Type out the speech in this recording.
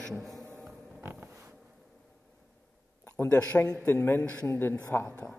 Und er schenkt den Menschen den Vater.